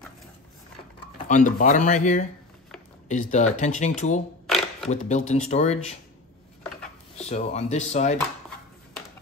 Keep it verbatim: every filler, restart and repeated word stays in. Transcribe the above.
On the bottom right here is the tensioning tool with the built-in storage. So on this side,